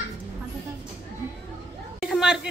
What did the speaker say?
Market.